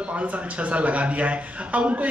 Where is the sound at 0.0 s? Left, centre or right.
Right.